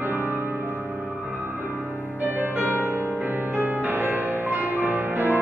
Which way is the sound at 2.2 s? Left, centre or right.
Right.